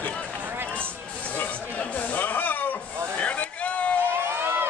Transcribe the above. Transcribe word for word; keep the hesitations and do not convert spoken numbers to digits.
Oh, here they go!